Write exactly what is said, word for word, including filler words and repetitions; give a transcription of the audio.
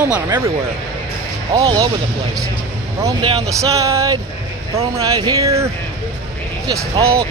On them everywhere, all over the place. Chrome down the side, chrome right here, just all.